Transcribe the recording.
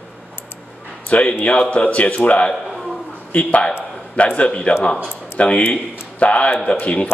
所以你要得解出来100蓝色笔的哈，等于答案的平方。